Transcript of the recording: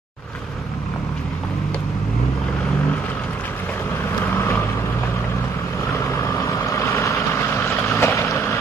(no speech)